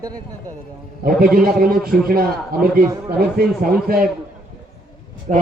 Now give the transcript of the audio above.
उपजिल्हा प्रमुख शिवसेना अमरसिंग सावंत साहेब.